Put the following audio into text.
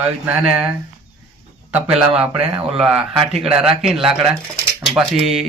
આવી રીતના હે ને તપેલામાં આપણે ઓલા હાઠીકડા રાખીને લાકડા અને પછી.